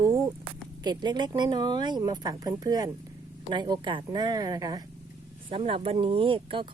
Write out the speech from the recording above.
รู้เกร็ดเล็กๆ น้อยๆมาฝากเพื่อนๆ ในโอกาสหน้านะคะ สำหรับวันนี้ก็